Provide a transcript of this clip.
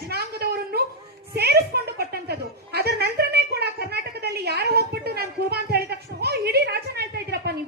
ಜನಾಂಗದವರನ್ನು ಸೇರಿಸ್ಕೊಂಡು ಕೊಟ್ಟಂತದ್ದು. ಅದರ ನಂತರನೇ ಕೂಡ ಕರ್ನಾಟಕದಲ್ಲಿ ಯಾರು ಹೋಗ್ಬಿಟ್ಟು ನಾನು ಕುರುಬ ಅಂತ ಹೇಳಿದ ತಕ್ಷಣ, ಓ ಇಡೀ ರಾಜ್ಯನ ಹೇಳ್ತಾ ಇದ್ದೀರಪ್ಪ ನೀವು.